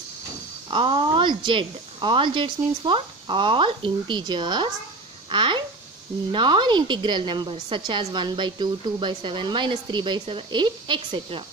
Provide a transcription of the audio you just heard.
All Z. All Z's means what? All integers and non-integral numbers such as 1 by 2, 2 by 7, minus 3 by 7, 8, etc.